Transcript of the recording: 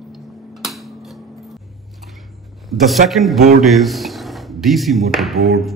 The second board is DC motor board.